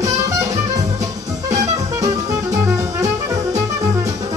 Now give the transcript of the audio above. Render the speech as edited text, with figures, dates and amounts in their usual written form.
(no speech)